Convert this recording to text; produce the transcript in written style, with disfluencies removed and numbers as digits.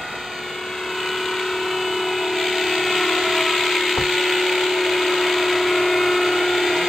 (no speech)